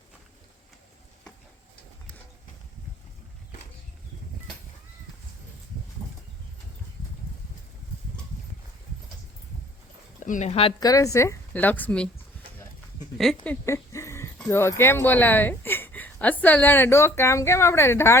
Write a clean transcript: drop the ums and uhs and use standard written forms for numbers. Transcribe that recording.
તમને હાથ કરે છે લક્ષ્મી. જો કેમ બોલાવે, અસલ જાણે ડોક આમ કેમ આપણે ઢાળ.